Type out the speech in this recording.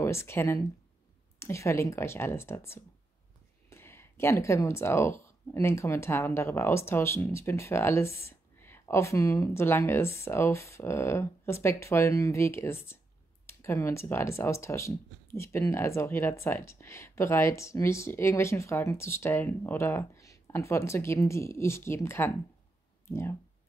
Kennen. Ich verlinke euch alles dazu. Gerne können wir uns auch in den Kommentaren darüber austauschen. Ich bin für alles offen, solange es auf respektvollem Weg ist, können wir uns über alles austauschen. Ich bin also auch jederzeit bereit, mich irgendwelchen Fragen zu stellen oder Antworten zu geben, die ich geben kann. Ja.